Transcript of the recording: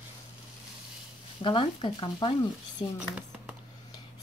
Голландской компании Seminis.